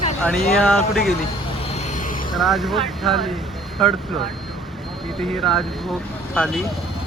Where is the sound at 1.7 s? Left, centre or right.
Left.